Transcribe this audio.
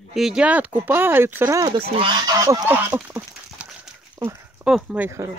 Едят, купаются радостно. О, о, о, о, о, мои хорошие.